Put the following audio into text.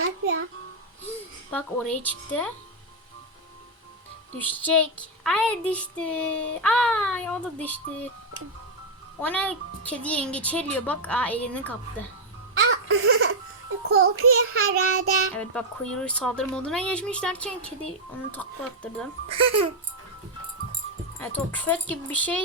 Yapıyor? Bak oraya çıktı. Düşecek. Ay düştü. Ay o da düştü. O ne, kedi yengeç eliyor bak. Aa, elini kaptı. Korkuyor herhalde. Evet bak, kuyruğu saldırı moduna geçmiş derken kedi onu takla attırdı. Evet, o küvet gibi bir şey.